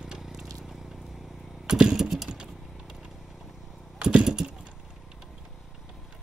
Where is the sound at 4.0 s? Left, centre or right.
Right.